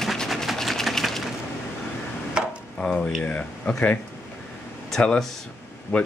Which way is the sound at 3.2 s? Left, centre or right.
Left.